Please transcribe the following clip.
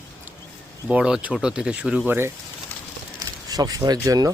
বড় ছোট থেকে শুরু করে সব সময়ের জন্য।